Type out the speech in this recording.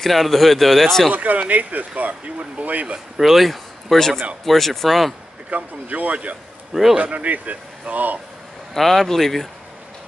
Out of the hood though, that's look underneath this car. You wouldn't believe it. Really? Where's it? No. Where's it from? It come from Georgia. Really? Look underneath it. Oh. I believe you.